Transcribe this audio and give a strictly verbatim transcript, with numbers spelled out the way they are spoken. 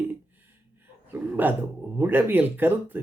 ரொம்ப அது உளவியல் கருத்து.